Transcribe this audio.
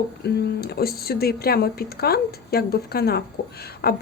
Ось сюди прямо під кант, якби в канавку, або